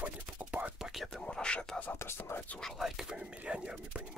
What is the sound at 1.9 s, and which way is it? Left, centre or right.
Whispering, left.